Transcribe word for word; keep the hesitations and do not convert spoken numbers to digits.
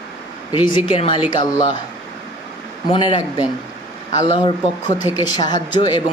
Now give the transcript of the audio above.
রিজিকের মালিক আল্লাহ। মনে রাখবেন, আল্লাহর পক্ষ থেকে সাহায্য এবং।